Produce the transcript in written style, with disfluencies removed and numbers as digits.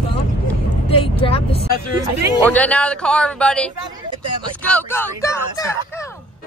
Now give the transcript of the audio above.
They grabbed the We're getting out of the car, everybody. Let's go, go, go, go, go.